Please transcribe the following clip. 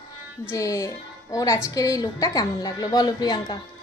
যে ওর আজকের এই লুকটা কেমন লাগলো। বলো প্রিয়াঙ্কা।